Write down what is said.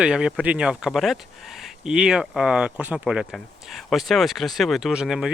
Я порівнював Кабарет і Космополітен. Ось це ось красивий, дуже неймовірний.